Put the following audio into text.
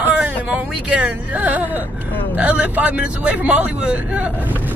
Time on weekends. I live 5 minutes away from Hollywood.